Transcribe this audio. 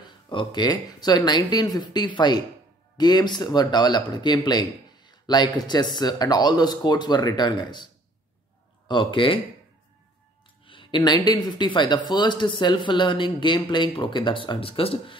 Okay, so in 1955, games were developed, game playing, like chess, and all those codes were written, guys. Okay. In 1955, the first self-learning game playing, okay, that's I discussed.